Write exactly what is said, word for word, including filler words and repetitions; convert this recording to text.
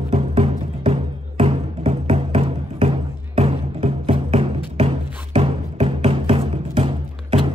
(no speech)